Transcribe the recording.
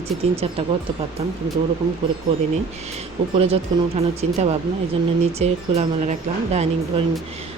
3-4টা করতে পারতাম, কিন্তু ওরকম করে করিনি। উপরে যতক্ষণ উঠানোর চিন্তা ভাবনা, এই জন্য নিচে খোলামেলা রাখলাম। Dining drawing.